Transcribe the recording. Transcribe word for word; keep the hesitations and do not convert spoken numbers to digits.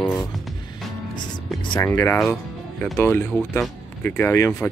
Sangrado, que a todos les gusta, que queda bien fachero.